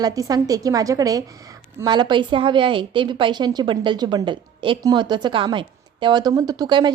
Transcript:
ती सांगते की माझ्याकडे मला पैसे हवे आहे, ते बी पैशांचे बंडलचे बंडल, एक महत्त्वाचं काम आहे. तेव्हा तो म्हणतो, तू काय माझ्या